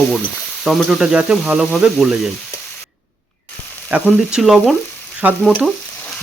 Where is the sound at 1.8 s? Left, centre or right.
Centre.